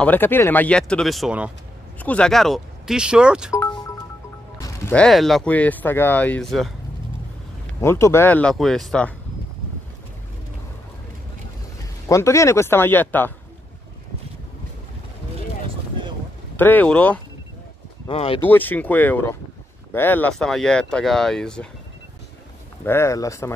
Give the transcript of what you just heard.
Vorrei capire le magliette dove sono. Scusa, caro, t-shirt? Bella questa, guys. Molto bella questa. Quanto viene questa maglietta? 3 euro? No, è 2-5 euro. Bella sta maglietta, guys. Bella sta maglietta.